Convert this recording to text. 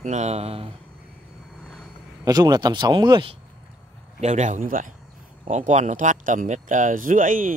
Nói chung là tầm 60, đều đều như vậy. Có con nó thoát tầm mét rưỡi.